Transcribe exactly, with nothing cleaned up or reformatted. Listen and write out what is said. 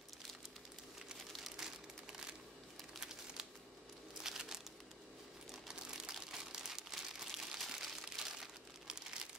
(no speech)